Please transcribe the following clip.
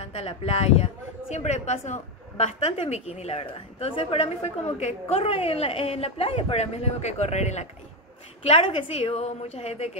Encanta la playa, siempre paso bastante en bikini, la verdad. Entonces para mí fue como que corro en la playa, para mí es lo mismo que correr en la calle. Claro que sí, hubo mucha gente que